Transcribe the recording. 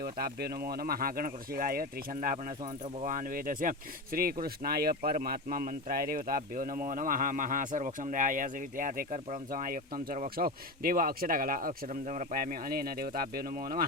देवताभ्यो नमो नमः. गणकृषि गायत्री छन्दापण स्वतंत्र भगवान वेदस्य श्रीकृष्णाय परमात्मा मंत्राय देवताभ्यो नमो नमः. महासर्वक्षं ध्याय विद्यार्थे कर्पूरं समायुक्तं सर्वक्षो देव अक्षरकला अक्षरं समर्पयामि. अनेन देवताभ्यो नमो नमः.